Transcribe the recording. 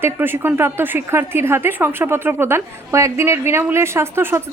প্রশিক্ষণপ্রাপ্ত শিক্ষার্থীর হাতে শংসাপত্র প্রদান ও একদিনের বিনামূল্যে স্বাস্থ্য সচেতন।